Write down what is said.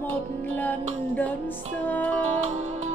Một lần đơn sơ.